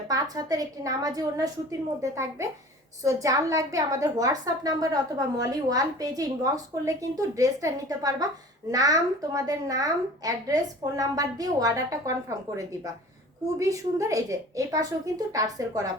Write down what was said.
5 হাতের একটি নামাজি ওড়না সুতির মধ্যে থাকবে। সো যার লাগবে আমাদের হোয়াটসঅ্যাপ নাম্বার অথবা মলি ওয়াল পেজে ইনবক্স করলে কিন্তু ড্রেসটা নিতে পারবা। নাম, তোমাদের নাম, address, phone number দিয়ে অর্ডারটা কনফার্ম করে দিবা। খুবই সুন্দর। এই যে এই পাশেও কিন্তু টার্সেল করা।